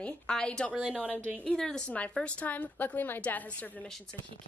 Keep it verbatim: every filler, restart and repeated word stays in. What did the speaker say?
I don't really know what I'm doing either. This is my first time. Luckily, my dad has served a mission, so he can.